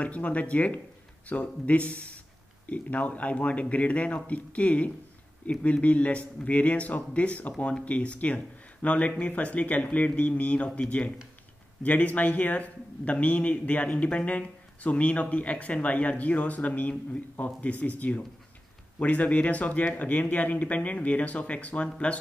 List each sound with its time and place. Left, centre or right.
0.0 s a man's voice: left